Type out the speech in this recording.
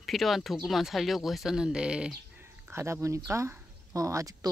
필요한 도구만 사려고 했었는데 가다 보니까 아직도.